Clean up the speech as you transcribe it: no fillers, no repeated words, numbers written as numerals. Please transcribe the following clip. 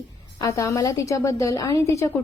आता मला तिच्याबद्दल आणि तिच्या.